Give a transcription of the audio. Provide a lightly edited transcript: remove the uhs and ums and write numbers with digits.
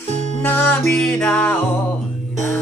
涙を。